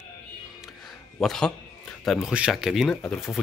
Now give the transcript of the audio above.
واضحة. طيب نخش على الكابينه. ادي رفوف.